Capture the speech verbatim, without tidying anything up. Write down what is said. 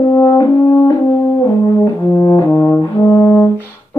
(no speech)